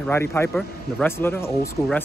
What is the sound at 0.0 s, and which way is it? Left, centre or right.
A man's voice, centre.